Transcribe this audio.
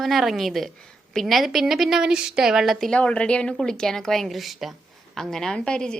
അവൻ ഇറങ്ങിയത്. പിന്നെ അത് പിന്നെ പിന്നെ അവന് ഇഷ്ടമായി. വെള്ളത്തിൽ ഓൾറെഡി അവന് കുളിക്കാനൊക്കെ ഭയങ്കര ഇഷ്ടമാണ്. അങ്ങനെ അവൻ.